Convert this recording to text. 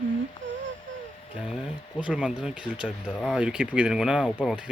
네, 꽃을 만드는 기술자입니다. 아, 이렇게 이쁘게 되는구나. 오빠는 어떻게.